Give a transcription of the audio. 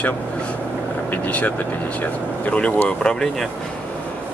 50 на 50. Рулевое управление.